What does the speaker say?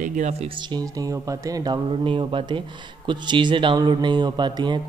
Graphics change नहीं हो पाते हैं, डाउनलोड नहीं हो पाते, कुछ चीज़ें डाउनलोड नहीं हो पाती हैं।